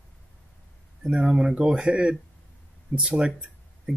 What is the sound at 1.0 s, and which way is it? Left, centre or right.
Speech, centre.